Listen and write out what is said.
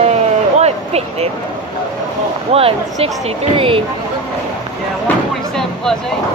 150. 163. Yeah, 147 plus 8.